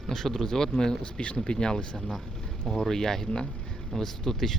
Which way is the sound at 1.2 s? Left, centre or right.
Left.